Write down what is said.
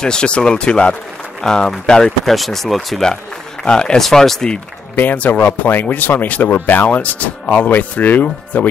It's just a little too loud. Battery percussion is a little too loud. As far as the band's overall playing, we just want to make sure that we're balanced all the way through, that we